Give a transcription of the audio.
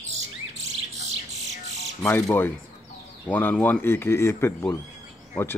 My boy, 1 on 1, aka Pitbull. Watch.